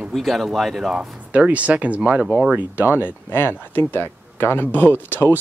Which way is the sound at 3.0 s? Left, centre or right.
Left.